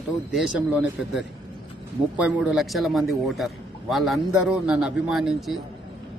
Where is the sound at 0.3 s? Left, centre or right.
Centre.